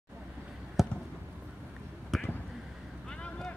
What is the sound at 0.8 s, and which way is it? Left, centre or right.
Basketball bounce, centre.